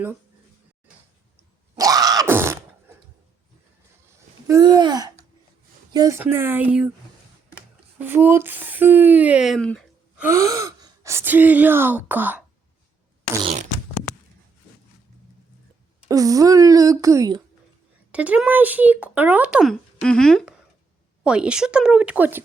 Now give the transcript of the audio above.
Я знаю. Вот цим. Стрілялка. Великий. Ти тримаєш її ротом? Угу. Ой, і що там робить котик?